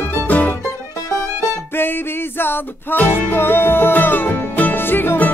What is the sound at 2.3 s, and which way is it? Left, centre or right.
Music, left.